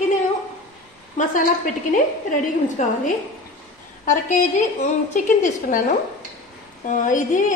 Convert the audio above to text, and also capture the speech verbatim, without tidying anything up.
Chicken masala పెట్టుకుని రెడీగా ఉంచుకోవాలి. అర కేజీ చికెన్ తీసుకున్నాను. ఇది.